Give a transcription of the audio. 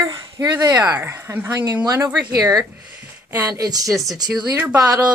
Here they are. I'm hanging one over here, and it's just a 2-liter bottle.